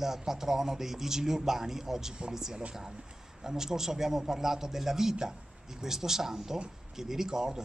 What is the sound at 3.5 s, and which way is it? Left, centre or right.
A man's voice, centre.